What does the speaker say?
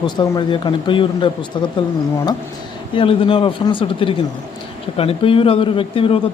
പുസ്തകം എഴുതിയ കണിപ്പയ്യൂരിന്റെ പുസ്തകത്തിൽ നിന്നുമാണ് ഇയാൾ ഇതിന് റെഫറൻസ് എടുത്തിരിക്കുന്നത്. പക്ഷേ കണിപ്പയ്യൂർ അതൊരു വ്യക്തിവിരോധ